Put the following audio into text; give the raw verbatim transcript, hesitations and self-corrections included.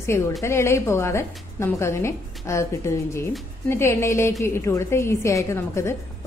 ചെയ്ത് കൊടുത്താൽ ഇളകി പോകാതെ നമുക്കങ്ങനെ കിട്ടുകയും ചെയ്യും. എന്നിട്ട് എണ്ണയിലേക്ക് ഇട്ട് കൊടുത്ത് ഈസി ആയിട്ട് നമുക്കത്.